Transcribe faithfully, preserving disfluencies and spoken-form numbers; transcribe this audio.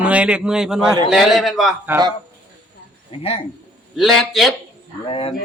เมื่อยเลขเมื่อยเพิ่นว่า แลเลยแม่นบ่ ครับ แห้ง แลเจ็ด แลน